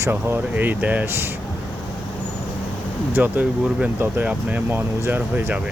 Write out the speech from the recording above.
শহর, এই দেশ যতই ঘুরবেন ততই আপনার মন উজাড় হয়ে যাবে।